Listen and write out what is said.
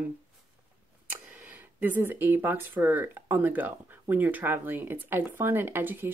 This is a box for on the go when you're traveling. It's fun and educational.